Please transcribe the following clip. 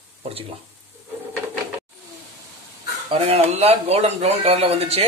பொரிச்சுக்கலாம். பாருங்க, நல்லா golden brown கலர்ல வந்துச்சு.